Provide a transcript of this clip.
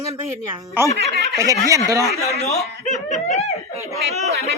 เงินไปเฮ็ดหยัง เอ้า ไปเฮ็ดเฮียนตัวเนาะ ไปปัวแม่